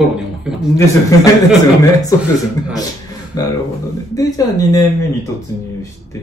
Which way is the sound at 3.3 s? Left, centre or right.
Centre.